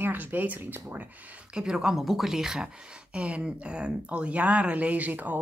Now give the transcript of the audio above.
Ergens beter in te worden. Ik heb hier ook allemaal boeken liggen. En al jaren lees ik